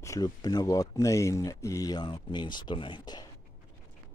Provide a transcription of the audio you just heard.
Sluppit något vattnet in i han åtminstone inte.